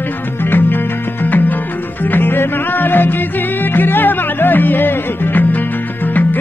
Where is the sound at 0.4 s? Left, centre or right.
Left.